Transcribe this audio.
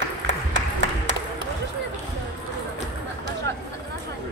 Можешь мне?